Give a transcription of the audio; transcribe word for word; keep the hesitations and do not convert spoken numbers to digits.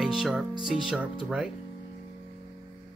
A sharp, C sharp with the right.